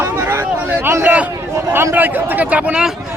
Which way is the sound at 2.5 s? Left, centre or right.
Centre.